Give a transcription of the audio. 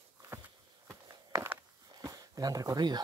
Gran recorrido.